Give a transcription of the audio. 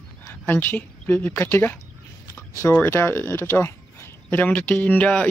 আনছি ফ্লিপকার্ট থেকে। সো এটা তো এটার মধ্যে তিনটা।